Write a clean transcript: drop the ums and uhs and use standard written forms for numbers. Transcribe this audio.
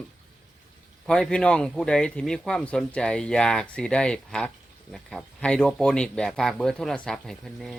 พ่อแม่พี่น้องผู้ใดที่มีความสนใจอยากสิได้ผักนะครับไฮโดรโปนิกแบบฝากเบอร์โทรศัพท์ให้เพิ่นแน่